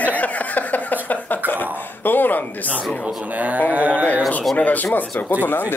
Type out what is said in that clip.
そうなんですよ。なるほどね。今後もね、よろしくお願いしますということなんで。